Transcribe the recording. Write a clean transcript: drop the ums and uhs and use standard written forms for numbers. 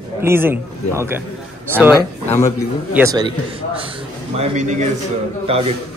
Pleasing. Yeah. Okay. So am I pleasing? Yes, very. My meaning is target.